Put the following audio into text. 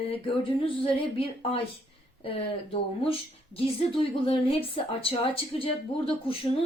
Gördüğünüz üzere bir ay doğmuş. Gizli duyguların hepsi açığa çıkacak. Burada kuşunuz